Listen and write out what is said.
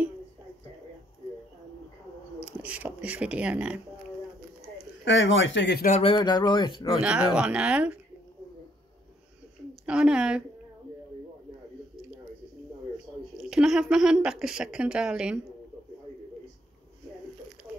Let's stop this video now. They might think it's not right, not right. No, I know. I know. Can I have my hand back a second, darling?